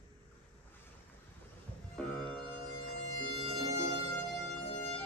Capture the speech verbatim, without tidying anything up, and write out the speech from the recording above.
(no speech)